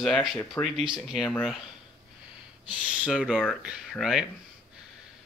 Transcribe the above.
Is actually a pretty decent camera. So dark, right?